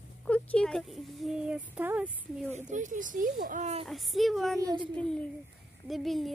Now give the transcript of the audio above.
Кукика. Ей осталось сливу. То есть не сливу, а сливу она добелила.